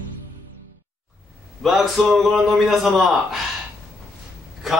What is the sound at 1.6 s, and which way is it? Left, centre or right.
A man's voice, centre.